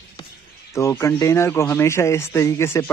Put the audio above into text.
तो कंटेनर को हमेशा इस तरीके से।